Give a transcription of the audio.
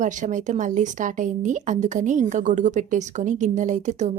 వర్షం అయితే మళ్ళీ స్టార్ట్ అయింది. అందుకని ఇంకా గొడుగు పెట్టేసుకొని గిన్నెలు అయితే.